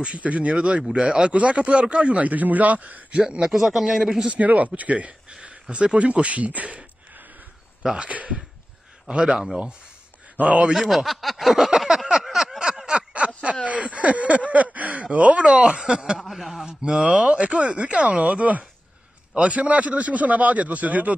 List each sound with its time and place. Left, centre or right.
0.0 s speech: right
3.1 s a man's voice: centre
4.3 s speech: right
7.8 s a man's voice: centre
8.1 s speech: right
9.0 s a man's voice: centre
10.4 s speech: right
10.7 s speech: centre
11.8 s a sound: centre
12.9 s a sound: right
13.7 s a man's voice: right
16.2 s speech: centre
16.6 s speech: centre